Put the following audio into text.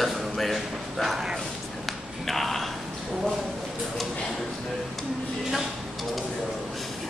Mayor. Nah. Nope.